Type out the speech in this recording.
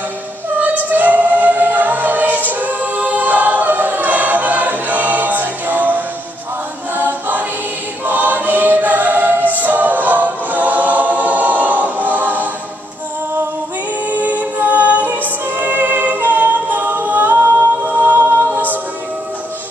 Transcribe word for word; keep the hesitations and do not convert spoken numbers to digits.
But me and me true love will never meet again on the bonny, bonny banks o' Loch Lomond. The wee birdie sing and the wild flowers spring.